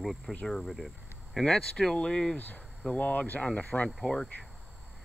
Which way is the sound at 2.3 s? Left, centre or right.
Left.